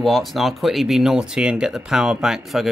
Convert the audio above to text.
watts. Now I'll quickly be naughty and get the power back if I go